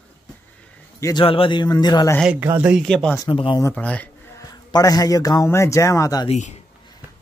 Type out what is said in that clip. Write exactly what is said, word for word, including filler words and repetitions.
ये ज्वालपा देवी मंदिर वाला है, गादई के पास में गाँव में पड़ा है, पड़े हैं ये गांव में। जय माता दी।